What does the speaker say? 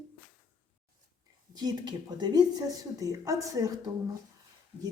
Дітки, подивіться сюди, а це хто у нас?